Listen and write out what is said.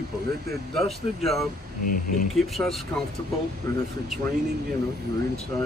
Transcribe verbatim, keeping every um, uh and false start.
It, it does the job. It keeps us comfortable, and if it's raining, you know, you're inside.